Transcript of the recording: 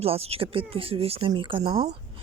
Будь ласка, підписуйтесь на мій канал.